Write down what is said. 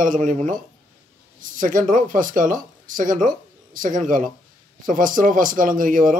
காலத்தை மல்டிப்ளை பண்ணோம். Second row first column, second row second column. So first row first column இங்கே வரும்.